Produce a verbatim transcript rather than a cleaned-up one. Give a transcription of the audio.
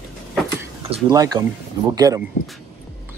'Cause we like 'em and we'll get 'em.